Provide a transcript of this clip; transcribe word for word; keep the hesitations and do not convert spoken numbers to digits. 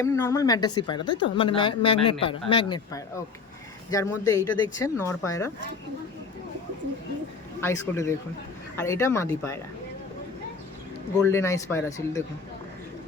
এমনি নর্মাল ম্যাড্রাসি পায়রা, তাই তো? মানে না, ম্যাগনেট ম্যাগনেট পায়রা। পায়রা। ম্যাগনেট পায়রা, ওকে। যার মধ্যে এইটা দেখছেন নর পায়রা, আইস কোটে দেখুন। আর এটা মাদি পায়রা, গোল্ডেন আইস পায়রা ছিল, দেখুন।